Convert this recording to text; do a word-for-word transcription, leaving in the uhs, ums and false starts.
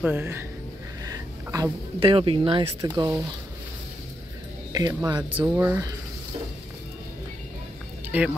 But I, they'll be nice to go at my door. At my